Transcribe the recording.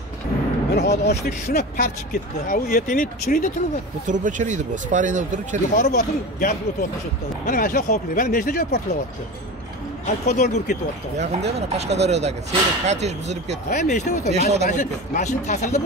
Mana hozir ochdik, shuni parchib ketdi. U ertaga chiriydi truba. Bu truba chiriydi bu. Sparina o'tirib chiriydi. Yuqori bosim gaz o'tyapti o'sha yerdan. Mana shular xavfli. Mana nechta joy portlayapti. Hali podvalga urib ketyapti. Yaqinda mana Qashqadaryodagi seli kottej buzilib ketdi. Ha, nechta o'tyapti. Nechta odam o'lib ketdi. Mana shuni ta'sirida.